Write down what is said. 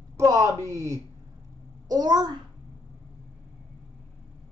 Bobby Orr.